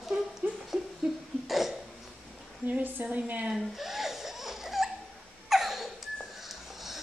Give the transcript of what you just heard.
You're a silly man.